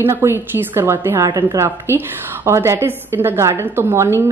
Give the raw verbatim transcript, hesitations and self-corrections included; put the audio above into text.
ना कोई चीज करवाते हैं art and craft की, और that is in the garden. तो मॉर्निंग।